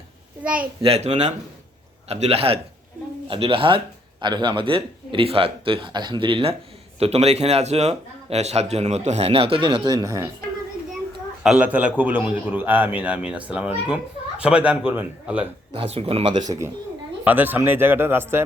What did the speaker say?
যাই, তোমার নাম? আব্দুল আহাদ। আব্দুল আহাদ আর হলো আমাদের রিফাত। তো আলহামদুলিল্লাহ। তো তোমরা এখানে আছো সাতজনের মতো। হ্যাঁ, না অতদিন অতদিন, হ্যাঁ। আল্লাহ তাআলা কবুল ও মঞ্জুর করুক, আমিন আমিন। আসসালামু আলাইকুম। সবাই দান করবেন আল্লাহ তাহাসিন কোন মাদ্রাসাকে। মাদ্রাসার সামনে এই জায়গাটা রাস্তায়।